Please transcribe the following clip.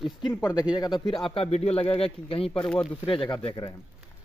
Screen पर देखिएगा तो फिर आपका वीडियो लगेगा कि कहीं पर वो दूसरे जगह देख रहे हैं।